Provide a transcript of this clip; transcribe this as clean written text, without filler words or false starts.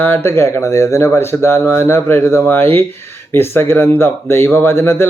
കേൾക്കണം. ദൈവത്തിന്റെ പരിശുദ്ധാത്മാവിനെ പ്രേരിതമായി വിശുദ്ധ ഗ്രന്ഥം ദൈവവചനത്തിൽ.